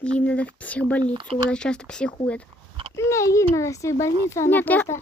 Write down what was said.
Ей надо в психбольницу, она часто психует. Не, ей надо в психбольницу, она Нет, просто.